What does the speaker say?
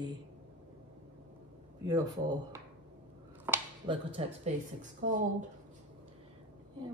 Beautiful Liquitex Basics Gold. And